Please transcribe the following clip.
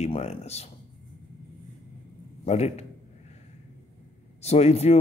Minus 1. Got it? So if you